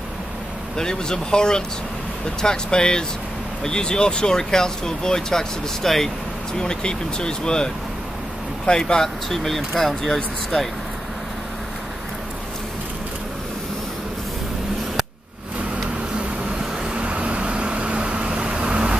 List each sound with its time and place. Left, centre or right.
0.7 s speech: centre
6.6 s speech: left
16.9 s vehicle: right